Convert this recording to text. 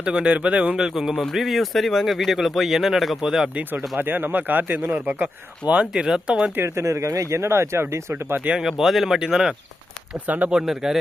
கொண்டு இருப்பது உங்கள் குங்குமம் ரிவ்யூ. சரி வாங்க வீடியோக்குள்ள போய் என்ன நடக்க போகுது அப்படின்னு சொல்லிட்டு பார்த்தீங்கன்னா, நம்ம கார்த்தி ஒரு பக்கம் வாந்தி ரத்த வாந்தி எடுத்துன்னு இருக்காங்க. என்னடா ஆச்சு அப்படின்னு சொல்லிட்டு பார்த்தீங்கன்னா, இங்கே போதையில் மட்டும்தானே சண்டை போட்டுன்னு இருக்காரு.